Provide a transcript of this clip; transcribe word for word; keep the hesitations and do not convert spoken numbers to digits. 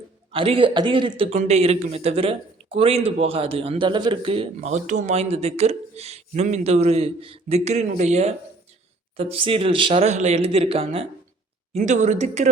அதிக அதிகரித்து கொண்டே இருக்குமே தவிர குறைந்து போகாது. அந்த அளவிற்கு மகத்துவம் வாய்ந்த திக்ர். இன்னும் இந்த ஒரு திக்ரினுடைய தப்சீரில் ஷரஹில் எழுதியிருக்காங்க. இந்த ஒரு திக்ரை.